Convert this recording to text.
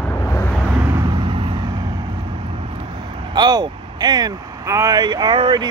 Oh, and I already